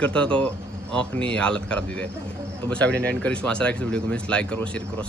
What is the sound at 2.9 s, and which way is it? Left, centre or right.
Speech, right.